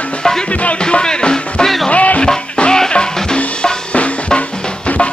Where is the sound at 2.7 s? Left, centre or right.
Left.